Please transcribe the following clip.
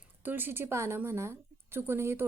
तुळशीची पानं म्हणा चुकूनही.